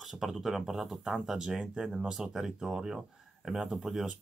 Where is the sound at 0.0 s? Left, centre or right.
Centre.